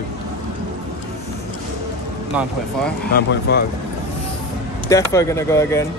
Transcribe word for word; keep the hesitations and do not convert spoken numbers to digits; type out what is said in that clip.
nine point five. nine point five. Defo gonna go again.